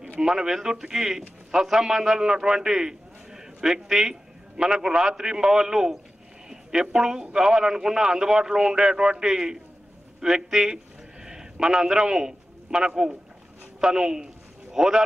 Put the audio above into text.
మన వెల్దుర్తికి సత్సంబంధాలు ఉన్నటువంటి వ్యక్తి, మనకు రాత్రి భవళ్ళు ఎప్పుడు కావాలనుకున్నా అందుబాటులో ఉండేటువంటి వ్యక్తి. మన అందరము మనకు తను హోదా.